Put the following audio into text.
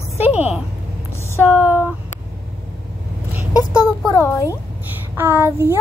Sí, so es todo por hoy. Adiós.